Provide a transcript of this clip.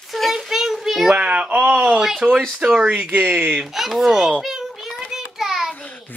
Sleeping Beauty. Wow. Oh, Toy Story game. It's Cool. Sleeping Beauty, Daddy.